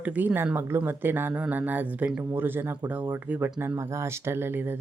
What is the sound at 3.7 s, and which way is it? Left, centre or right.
Speech, right.